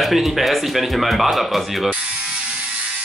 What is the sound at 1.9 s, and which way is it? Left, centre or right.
Ratchet, right.